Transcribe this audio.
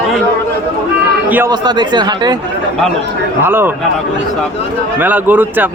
কি অবস্থা দেখছেন হাটে? ভালো। ভালো, মেলা গরুর চাপ।